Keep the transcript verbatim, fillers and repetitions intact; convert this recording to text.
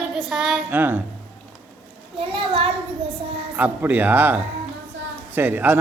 இருக்கு சார். ஆ. எல்லாம் வாழுதுங்க சார். அப்படியா? சரி, அதனால்.